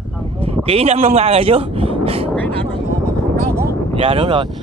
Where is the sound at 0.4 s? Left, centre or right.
Centre.